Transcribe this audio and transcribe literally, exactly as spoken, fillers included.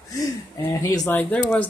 And he's like, there was